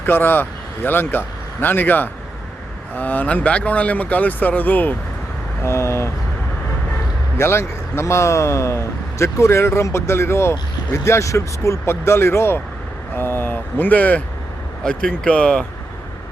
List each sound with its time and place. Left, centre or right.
0.0 s speech: left
5.6 s speech: left
7.3 s speech: left; by 15.6 s centre